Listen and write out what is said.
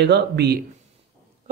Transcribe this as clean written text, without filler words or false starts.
BA.